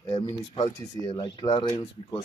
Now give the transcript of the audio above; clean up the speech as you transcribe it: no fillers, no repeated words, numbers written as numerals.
municipalities here, like Clarens, because